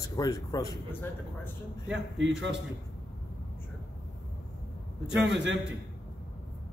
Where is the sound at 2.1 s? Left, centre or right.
Right.